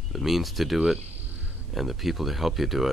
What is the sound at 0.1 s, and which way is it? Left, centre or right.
Speech, centre.